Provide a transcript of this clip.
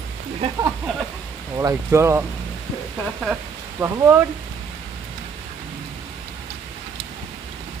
Oleh ijol kok. Mbah Mun.